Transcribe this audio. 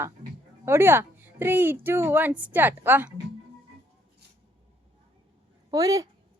ഓടിയാ. 3, 2, 1 start. വാ, പോര്.